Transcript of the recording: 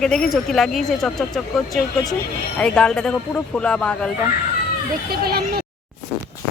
দেখেছো কি লাগিয়েছে, চকচক চক করছে করছে। আর এই গালটা দেখো পুরো ফোলা, বাঁ গালটা। দেখতে পেলাম না।